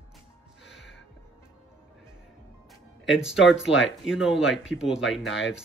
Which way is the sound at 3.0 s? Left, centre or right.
Centre.